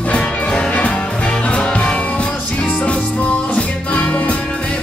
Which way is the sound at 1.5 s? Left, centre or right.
Left.